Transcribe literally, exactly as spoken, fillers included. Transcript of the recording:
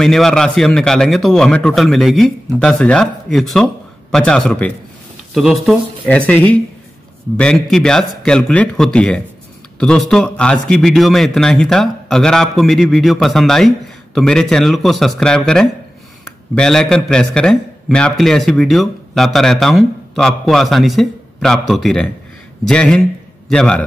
महीने बाद राशि हम निकालेंगे तो वो हमें टोटल मिलेगी दस हजार एक सौ पचास रुपये। तो दोस्तों ऐसे ही बैंक की ब्याज कैलकुलेट होती है। तो दोस्तों आज की वीडियो में इतना ही था। अगर आपको मेरी वीडियो पसंद आई तो मेरे चैनल को सब्सक्राइब करें, bell icon press करें। मैं आपके लिए ऐसी वीडियो लाता रहता हूं तो आपको आसानी से प्राप्त होती रहे। जय हिंद, जय भारत।